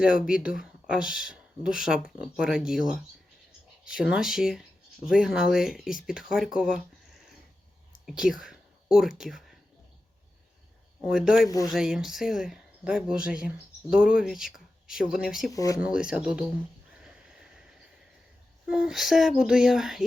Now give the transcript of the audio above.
Для обіду аж душа пораділа, що наші вигнали із-під Харкова тих орків. Ой, дай Боже їм сили, дай Боже їм здоров'ячка, щоб вони всі повернулися додому. Ну, все, буду я.